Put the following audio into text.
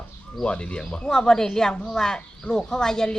วัวได้เลี้ยงบ่ งัวบ่ได้เลี้ยงเพราะว่าลูกเขาว่าอย่า